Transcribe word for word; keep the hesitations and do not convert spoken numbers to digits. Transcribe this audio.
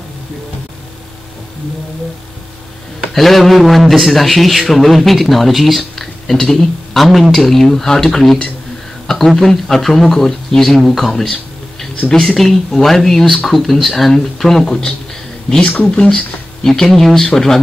Hello everyone, this is Ashish from W P Technologies, and today I'm going to tell you how to create a coupon or promo code using WooCommerce. So basically, why we use coupons and promo codes. These coupons you can use for driving